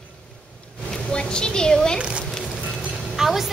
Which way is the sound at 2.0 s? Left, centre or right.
Right.